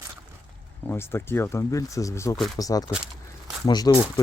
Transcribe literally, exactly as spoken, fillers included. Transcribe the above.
Ось такий автомобіль, це з високою посадкою. Можливо, хтось.